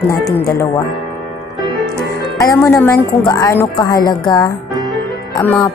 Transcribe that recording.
Nating dalawa. Alam mo naman kung gaano kahalaga ang mga